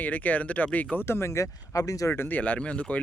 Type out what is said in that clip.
இலக்கியா இருந்துட்டு அப்படியே கௌதம் எங்க அப்படின்னு சொல்லிட்டு வந்து எல்லாருமே வந்து கோயில்.